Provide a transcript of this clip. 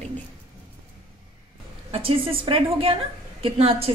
अच्छे से स्प्रेड हो गया ना, कितना अच्छे।